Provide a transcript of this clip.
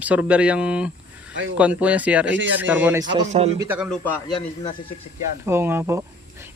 Absorber yung Ay, oo, kuwan po yan, CRH, kasi yan, eh, carbonized rice hull. Habang bumibitak ang lupa, yan, nasisiksik yan. Oo nga po.